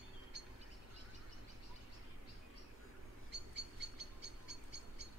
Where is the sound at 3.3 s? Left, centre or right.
Right.